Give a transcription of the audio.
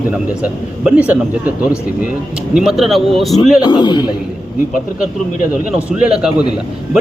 ನಮ್ಮದೇ ಸರ್. ಬನ್ನಿ ಸರ್, ನಮ್ಮ ಜೊತೆ ತೋರಿಸ್ತೀವಿ. ನಿಮ್ಮ ಹತ್ರ ನಾವು ಸುಳ್ಳು ಹೇಳೋಕ್ಕಾಗೋದಿಲ್ಲ. ಇಲ್ಲಿ ನೀವು ಪತ್ರಕರ್ತರು, ಮೀಡಿಯಾದವ್ರಿಗೆ ನಾವು ಸುಳ್ಳು ಹೇಳೋಕ್ಕಾಗೋದಿಲ್ಲ. ಬನ್ನಿ.